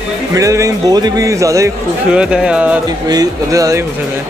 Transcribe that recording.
Middle wing बहुत ही कोई ज़्यादा ही खूबसूरत है यार, कोई सबसे ज़्यादा ही खूबसूरत है।